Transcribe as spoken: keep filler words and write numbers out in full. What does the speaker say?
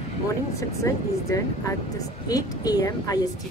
Morning satsang is done at eight A M I S T.